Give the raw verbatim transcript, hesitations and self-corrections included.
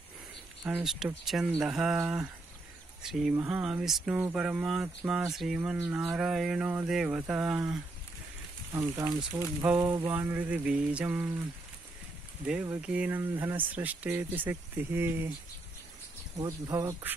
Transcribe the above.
అనుష్టుప్ ఛందః. శ్రీ మహావిష్ణు పరమాత్మా శ్రీమన్నారాయణో దేవత. అంతాంసోద్భవో భానురితి బీజం. దేవకీనందన సృష్టేతి శక్తిః. ఉద్భవ.